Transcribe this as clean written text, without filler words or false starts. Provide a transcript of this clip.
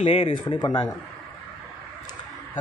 Layer use பண்ணி பண்ணாங்க.